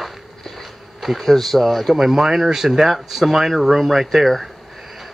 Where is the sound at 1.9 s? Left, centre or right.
Centre.